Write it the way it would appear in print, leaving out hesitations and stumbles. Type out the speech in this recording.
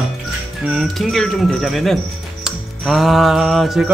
핑계를 좀 대자면은, 제가.